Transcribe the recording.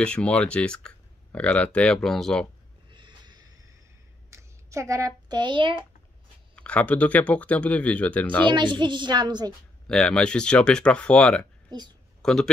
Peixe morde a isca. A garateia, bronzol. Que a garateia. Rápido que é pouco tempo de vídeo, vai terminar. Que é mais difícil de tirar, não sei. É, mais difícil tirar o peixe pra fora. Isso. Quando o